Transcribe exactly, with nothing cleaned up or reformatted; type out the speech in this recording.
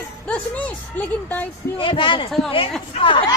रश्मि, लेकिन टाइट भी अच्छा गा रहे हैं।